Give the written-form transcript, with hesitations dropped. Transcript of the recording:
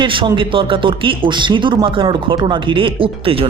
সঙ্গে তর্কাতর্কি ও সিঁদুর মাখানোর ঘটনা ঘিরে উত্তেজনা।